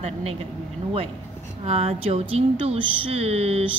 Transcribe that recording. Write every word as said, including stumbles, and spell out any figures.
的那个原味。啊，酒精度是。